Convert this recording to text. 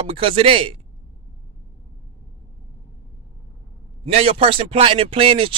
Because of that. Now your person plotting and planning.